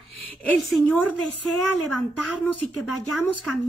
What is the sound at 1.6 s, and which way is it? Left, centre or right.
Speech, right.